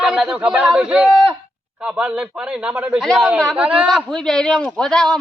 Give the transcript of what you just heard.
તમને ખબર હે ડોશી? ખબર લઈને ફરે એના માટે ડોશી અલે પણ બાબુ તું કા ભૂઈ બેહી રહ્યો? આમ ઊભો થા. આમ.